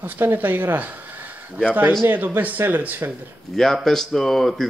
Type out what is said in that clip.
Αυτά είναι τα υγρά. Αυτά είναι το best seller της Felder. Για πες τη.